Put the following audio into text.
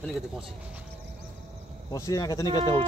କେତେ କଷି କଷି ଆଜ୍ଞା, କେତେ କେତେ ହଉଛି?